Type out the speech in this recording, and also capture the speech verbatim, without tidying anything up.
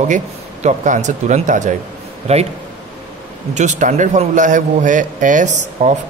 तो आपका आंसर तुरंत आ जाएगा, राइट। जो स्टैंडर्ड फार्मूला है वो है एस ऑफ।